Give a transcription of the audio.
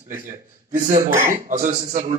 Here. This is about the association rule.